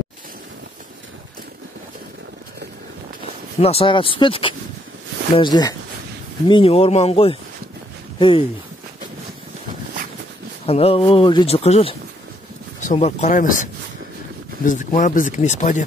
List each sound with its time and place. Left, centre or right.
3.5 s speech: left
10.6 s speech: left